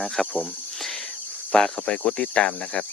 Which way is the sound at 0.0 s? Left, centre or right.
Centre.